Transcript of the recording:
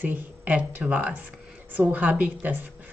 Sich etwas. So habe ich das.